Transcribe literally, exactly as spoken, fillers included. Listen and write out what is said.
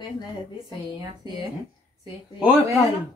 Necesita. Sí, así es. Sí. Bueno.